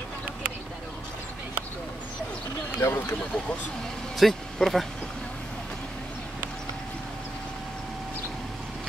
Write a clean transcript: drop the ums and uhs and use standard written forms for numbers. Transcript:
¿Le abro el quemacocos? Sí, porfa.